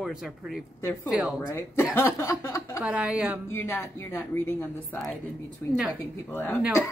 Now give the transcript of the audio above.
Are pretty They're full, filled, right? Yeah. But I You're not reading on the side in between checking people out. No.